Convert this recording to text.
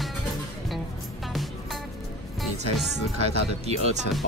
你才撕开它的第二层。